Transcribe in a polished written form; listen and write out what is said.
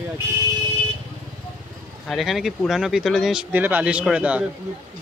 আর এখানে কি পুরানো পিতলের জিনিস দিলে পালিশ করে দেওয়া?